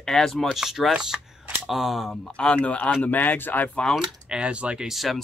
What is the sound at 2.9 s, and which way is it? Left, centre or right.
Speech, left.